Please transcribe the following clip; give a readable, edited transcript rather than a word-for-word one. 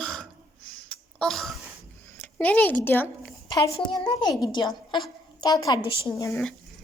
Oh. Nereye gidiyorsun? Perfinya nereye gidiyorsun? Heh, gel kardeşin yanına.